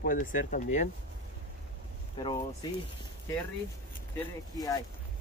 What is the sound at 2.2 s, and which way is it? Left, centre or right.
Speech, centre.